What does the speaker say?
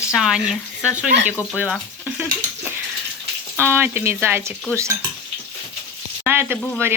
Шані. Сашуньки купила. Ой, ти мій зайчик, кушай. Знаєте, був варіант.